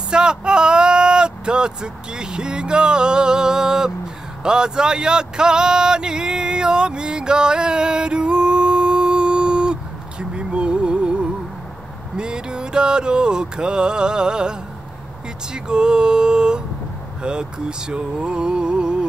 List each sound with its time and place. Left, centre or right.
0.1 s speech: centre
4.4 s a sound: centre
12.2 s music: centre
15.5 s female singing: centre
17.2 s speech: centre